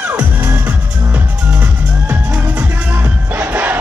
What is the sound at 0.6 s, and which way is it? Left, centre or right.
Music, right.